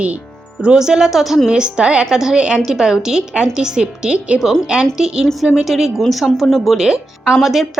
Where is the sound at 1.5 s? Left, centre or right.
Centre.